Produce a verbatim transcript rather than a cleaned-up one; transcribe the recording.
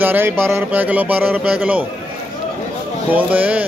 जा रहा है बारह रुपए किलो, बारह रुपए किलो। खोल दे।